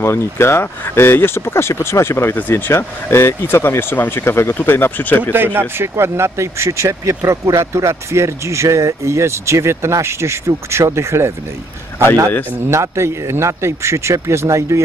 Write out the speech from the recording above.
Komornika. Jeszcze pokażcie, potrzymajcie panowie te zdjęcia. I co tam jeszcze mamy ciekawego? Tutaj na przyczepie coś Tutaj na jest. przykład na tej przyczepie prokuratura twierdzi, że jest 19 sztuk trzody chlewnej. A ile jest? Na tej przyczepie znajduje